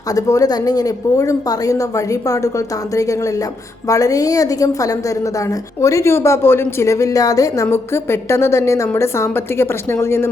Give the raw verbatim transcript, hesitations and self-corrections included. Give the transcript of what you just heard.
അതുപോലെ തന്നെ ഞാൻ എപ്പോഴും പറയുന്ന വഴിപാടുകൾ, താന്ത്രികങ്ങളെല്ലാം വളരെയധികം ഫലം തരുന്നതാണ്. ഒരു രൂപ പോലും ചിലവില്ലാതെ നമുക്ക് പെട്ടെന്ന് തന്നെ നമ്മുടെ സാമ്പത്തിക പ്രശ്നങ്ങളിൽ നിന്ന്.